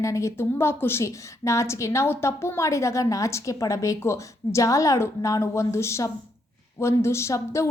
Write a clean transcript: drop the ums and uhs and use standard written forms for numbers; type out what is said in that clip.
ನನಗೆ ತುಂಬ ಖುಷಿ. ನಾಚಿಕೆ, ನಾವು ತಪ್ಪು ಮಾಡಿದಾಗ ನಾಚಿಕೆ ಪಡಬೇಕು. ಜಾಲಾಡು, ನಾನು ಒಂದು ಶಬ್ದ.